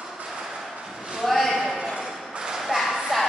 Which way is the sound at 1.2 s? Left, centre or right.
Centre.